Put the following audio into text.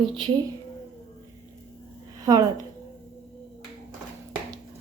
मिरची, हळद.